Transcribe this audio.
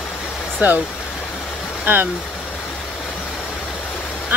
So,